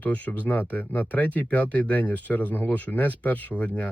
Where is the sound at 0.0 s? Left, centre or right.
Left.